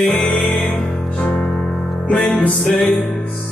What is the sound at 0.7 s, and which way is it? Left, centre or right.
Music, centre.